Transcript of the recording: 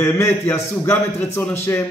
באמת יעשו גם את רצון השם.